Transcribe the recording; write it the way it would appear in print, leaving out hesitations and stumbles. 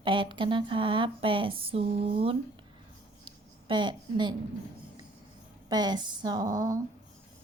8 กันนะคะ 80 81 82